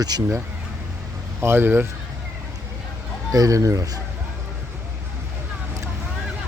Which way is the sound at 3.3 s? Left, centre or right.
Right.